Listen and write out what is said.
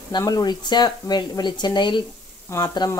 നമ്മൾ ഒഴിച്ച വെളിച്ചെണ്ണയിൽ മാത്രം.